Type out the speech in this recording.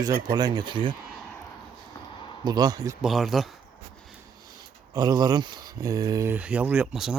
Güzel polen getiriyor. Bu da ilkbaharda arıların yavru yapmasına.